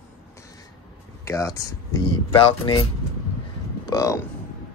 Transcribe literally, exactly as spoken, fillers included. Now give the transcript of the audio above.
Got the balcony. Boom.